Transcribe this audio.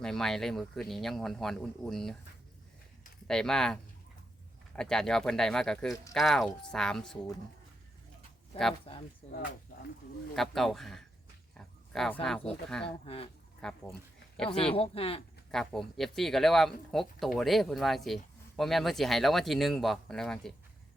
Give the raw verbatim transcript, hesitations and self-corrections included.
ใหม่ๆเลยเมื่อคืนนี้ยังหอนๆอุ่นๆอยู่ได้มาอาจารย์ยอเพิ่นได้มาก็คือ เก้าสามศูนย์ กับ สามศูนย์ กับเก้าห้าครับเก้าห้าหกห้า เก้าห้า ครับผม เก้า เอฟ ซี ห้าหกห้า ครับผม เอฟ ซี ก็เลยว่าหกตัวเด้เพิ่นว่าสิบ่แม่นเพิ่นสิให้รางวัลที่หนึ่งบ่เพิ่นเลยว่าสิ